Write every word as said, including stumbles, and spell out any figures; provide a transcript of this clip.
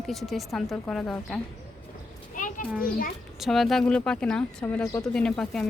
কিছুতে স্থানান্তর করা দরকার। সবেদাগুলো পাকে না, সবেদা কতদিনে পাকে আমি।